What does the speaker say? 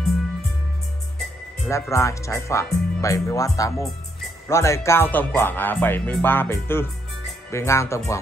Left right, trái phải, 70W 8 ohm. Loa này cao tầm khoảng 73 74, bề ngang tầm khoảng.